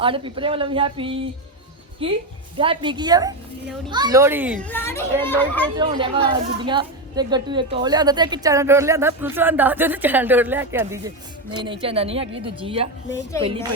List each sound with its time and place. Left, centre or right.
0.0 s a woman's voice: centre
4.6 s speech: centre
5.7 s a woman's voice: centre